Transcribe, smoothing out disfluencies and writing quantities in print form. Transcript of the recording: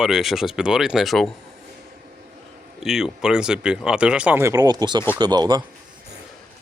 Я ще щось підварити знайшов. І, в принципі. А, ти вже шланги, проводку все покидав, так? Да?